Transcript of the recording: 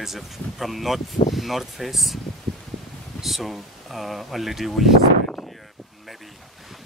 Is from north face. So already we spent here maybe.